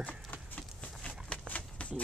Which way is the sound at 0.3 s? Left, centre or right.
Left.